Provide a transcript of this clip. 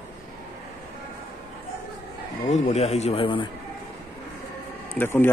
ବହୁତ ବଢ଼ିଆ ହେଇଛେ ଭାଇମାନେ, ଦେଖୁନ୍।